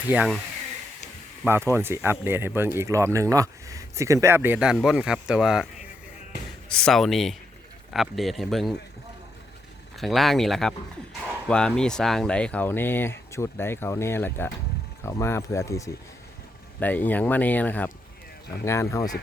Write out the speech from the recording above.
เที่ยง บ่าวโทนสิอัปเดตให้เบิ่งอีกรอบหนึ่งเนาะสิขึ้นไปอัปเดตด้านบนครับ แต่ว่า เช้านี้ อัปเดตให้เบิ่ง ข้างล่างนี่แหละครับ ว่ามีสร้างใดเขาแน่ชุดใดเขาแน่แล้วก็เขามาเพื่อที่สิ ได้อิหยังมาแน่นะครับ งานเฮาสิ